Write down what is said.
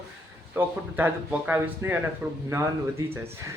તો ખોટું જાજુ પકાવીશ નહીં અને થોડું જ્ઞાન વધી જશે.